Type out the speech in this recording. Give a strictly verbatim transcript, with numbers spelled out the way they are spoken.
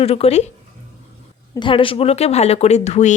শুরু করি। ঢ্যাঁড়সগুলোকে ভালো করে ধুয়ে।